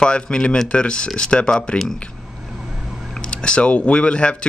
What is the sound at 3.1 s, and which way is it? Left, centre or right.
Speech, centre.